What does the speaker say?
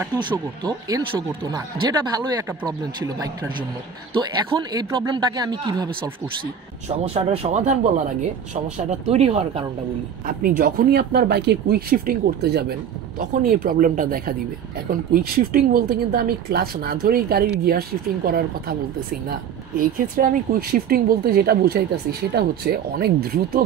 2 show করতো, N show করতো না, যেটা ভালোই একটা প্রবলেম ছিল বাইকটার জন্য। তো এখন এই প্রবলেমটাকে আমি কিভাবে সলভ করছি, সমস্যাটার সমাধান বলার আগে সমস্যাটা তৈরি হওয়ার কারণটা বলি। আপনি যখনই আপনার বাইকে কুইক শিফটিং করতে যাবেন তখনই এই প্রবলেমটা দেখা দিবে। এখন কুইক শিফটিং বলতে কিন্তু আমি ক্লাচ না ধরেই গাড়ির গিয়ার শিফটিং করার কথা বলতেছি না। এই ক্ষেত্রে আমি কুইক শিফটিং বলতে যেটা বোঝাইতেছি সেটা হচ্ছে অনেক দ্রুত।